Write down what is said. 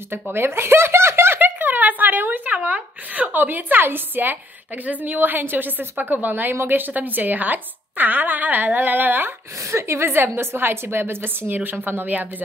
Że tak powiem. Kurwa, sorry, musiałam. Obiecaliście. Także z miłą chęcią już jestem spakowana i mogę jeszcze tam dzisiaj jechać. I wy ze mną, słuchajcie, bo ja bez was się nie ruszam, panowie, a wy ze